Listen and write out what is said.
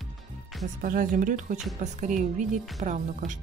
Госпожа Зюмрют хочет поскорее увидеть правнука.